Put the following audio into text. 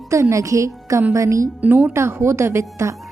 ನಗೆ ಕಂಬನಿ ನೋಟ ಹೋದವೆತ್ತ.